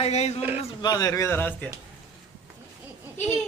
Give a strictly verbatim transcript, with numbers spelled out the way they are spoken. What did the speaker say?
Guys म्हणूनच बाजार वेजार असत्या.